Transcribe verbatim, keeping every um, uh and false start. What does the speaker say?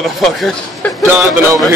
Motherfucker. Jonathan over here.